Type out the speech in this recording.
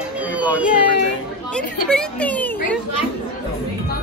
Yay! It's birthday!